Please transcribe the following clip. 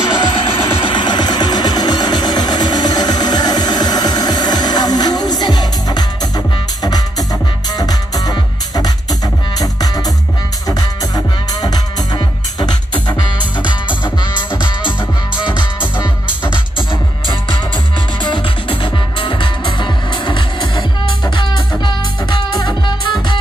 I'm losing it.